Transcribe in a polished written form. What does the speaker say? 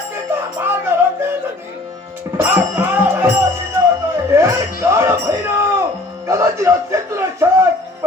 मार्ग रोखण्यासाठी हा काळ भैरव सिद्ध होतोय. हे काळ भैरव, कदाचित असेल तुला शक.